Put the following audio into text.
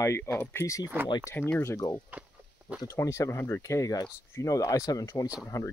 My PC from like 10 years ago with the 2700K, guys. If you know the i7 2700K.